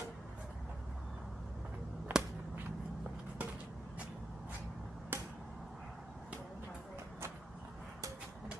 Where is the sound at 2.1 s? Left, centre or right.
Right.